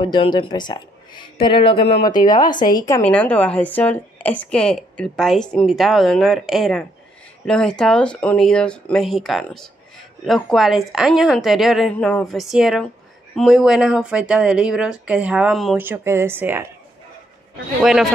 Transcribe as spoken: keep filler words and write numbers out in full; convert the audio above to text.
Por dónde empezar. Pero lo que me motivaba a seguir caminando bajo el sol es que el país invitado de honor eran los Estados Unidos mexicanos, los cuales años anteriores nos ofrecieron muy buenas ofertas de libros que dejaban mucho que desear. Bueno,